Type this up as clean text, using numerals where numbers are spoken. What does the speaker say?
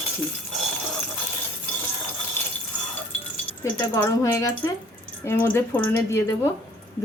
তেলটা গরম হয়ে গেছে, এর মধ্যে ফোড়নে দিয়ে দেব।